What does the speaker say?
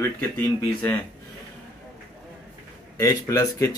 के 3 पीस हैं, H+ के।